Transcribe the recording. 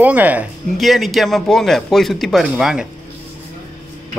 போங்க, இங்கேயே நிற்காம போங்க, போய் சுற்றி பாருங்க, வாங்க.